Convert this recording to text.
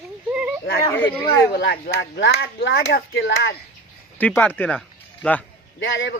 লাগ, এই ভিডিও লাগ লাগ লাগ লাগ, আজকে লাগ। তুই পারতি না, দা। দেখা যাবে।